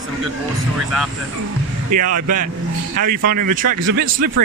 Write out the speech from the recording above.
Some good war stories after. Yeah, I bet. How are you finding the track? It's a bit slippery.